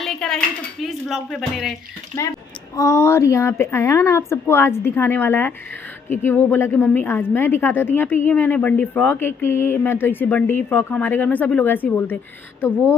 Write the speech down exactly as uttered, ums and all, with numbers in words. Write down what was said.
लेकर आई हूँ, तो प्लीज़ ब्लॉग पे बने रहे। मैं और यहाँ पे अयान आप सबको आज दिखाने वाला है, क्योंकि वो बोला कि मम्मी आज मैं दिखाता हूँ। तो यहाँ पे ये मैंने बंडी फ्रॉक एक लिए, मैं तो इसे बंडी फ्रॉक हमारे घर में सभी लोग ऐसे ही बोलते हैं, तो वो।